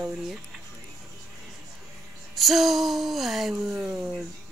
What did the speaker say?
So I will.